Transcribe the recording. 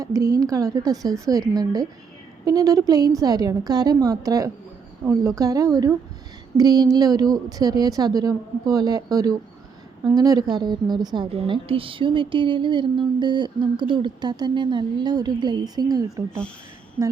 Green colour tassels വരുന്നുണ്ട്. പിന്നെ ഇതൊരു പ്ലെയിൻ സാരിയാണ്, കര മാത്രമേ ഉള്ളൂ. കര ഒരു ഗ്രീനിലൊരു ചെറിയ ചതുരം പോലെ ഒരു അങ്ങനെ ഒരു കര വരുന്നൊരു സാരിയാണ്. ടിഷ്യൂ മെറ്റീരിയൽ വരുന്നതുകൊണ്ട് നമുക്കിത് ഉടുത്താൽ തന്നെ നല്ല ഒരു ഗ്ലേസിങ് കിട്ടും കേട്ടോ.